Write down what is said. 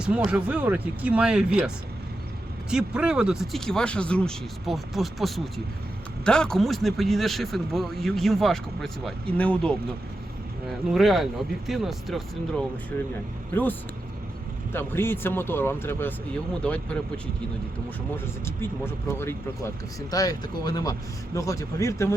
Може виворот, який має вес. Тип приводу — це тільки ваша зручність, по суті. Да, комусь не підійде шифінг, бо їм важко працювати і неудобно. Ну реально, об'єктивно, з трьохциліндровим що рівнянь. Плюс там гріється мотор, вам треба йому давати перепочити іноді, тому що може закипіти, може прогоріти прокладка. В Сінтаях такого нема. Ну, хлопці, повірте мені.